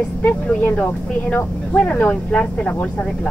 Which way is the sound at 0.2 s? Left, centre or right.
Left.